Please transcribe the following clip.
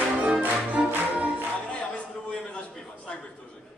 Zagraj, a my sprōbujymy zaśpiywać. Tak bych to rzekł.